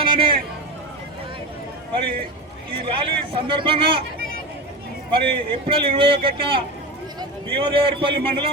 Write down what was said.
మరి ఈ ర్యాలీ సందర్భంగా మరి ఏప్రిల్ 21న భీమదేవరపల్లి మండలం.